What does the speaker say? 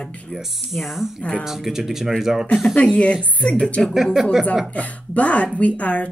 Yes. Yeah. You get your dictionaries out. Yes. Get your Google phones out. But we are